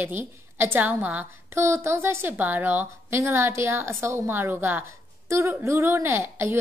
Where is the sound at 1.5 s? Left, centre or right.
Right.